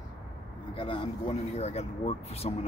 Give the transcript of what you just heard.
I'm going in here. I got to work for someone.